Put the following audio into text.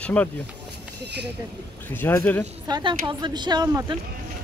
Şima diyor. Teşekkür ederim. Rica ederim. Zaten fazla bir şey almadım.